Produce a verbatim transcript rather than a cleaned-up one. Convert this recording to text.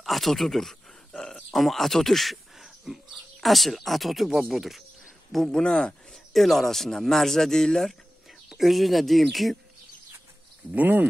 Atotudur. Amma atotu, əsl atotu budur. Bu, buna el arasında mərzə deyirlər. Özünə deyim ki, bunun.